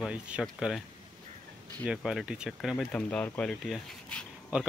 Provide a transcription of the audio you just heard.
भाई चेक करें, ये क्वालिटी चेक करें भाई, दमदार क्वालिटी है। और।